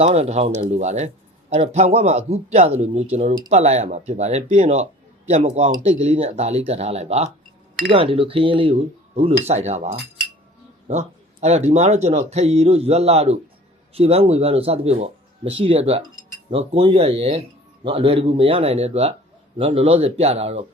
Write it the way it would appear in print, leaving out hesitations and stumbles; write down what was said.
1000 တန်လိုပါတယ်။အဲ့တော့ဖန်ခွက်မှာအခုပြသလိုမျိုးကျွန်တော်တို့ပတ်လိုက်ရမှာဖြစ်ပါတယ်။ပြီးရင်တော့ပြန်မကွာအောင်တိတ်ကလေးနဲ့အသာလေးကတ်ထားလိုက်ပါ။ပြီးတော့ဒီလိုခရင်လေးကိုအခုလိုစိုက်ထားပါနော်။အဲ့တော့ဒီမှာတော့ကျွန်တော်ခရီတို့ရွက်လာတို့ရွှေပန်းငွေပန်းတို့စသဖြင့်ပေါ့မရှိတဲ့အတွက်နော်ကွမ်းရွက်ရယ်နော်အလွယ်တကူမရနိုင်တဲ့အတွက်နော်လောလောဆယ်ပြတာတော့။